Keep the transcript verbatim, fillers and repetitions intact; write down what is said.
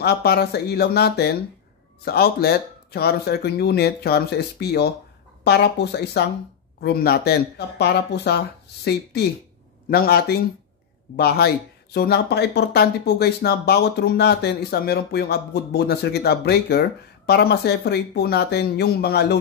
Uh, para sa ilaw natin, sa outlet, tsaka rin sa aircon unit, tsaka rin sa S P O, para po sa isang room natin. Para po sa safety ng ating bahay. So napaka-importante po guys na bawat room natin is uh, meron po yung bukod-bukod na circuit breaker para ma-separate po natin yung mga load.